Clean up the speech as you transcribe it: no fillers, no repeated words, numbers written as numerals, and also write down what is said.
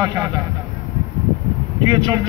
کردن. توی جمله.